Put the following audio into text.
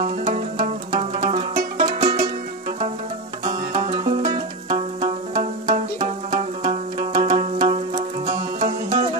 (no speech)